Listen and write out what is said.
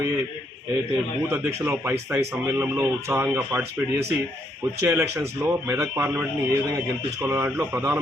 ఏదైతే బూత్ అధ్యక్షుల పై స్థాయి సమ్మేళనంలో ఉత్సాహంగా పార్టిసిపేట్ చేసి వచ్చే ఎలక్షన్స్లో మెదక్ పార్లమెంట్ని ఏ విధంగా గెలిపించుకోవాలో దాంట్లో ప్రధాన.